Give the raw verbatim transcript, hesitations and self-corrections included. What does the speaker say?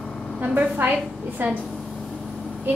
Number five is an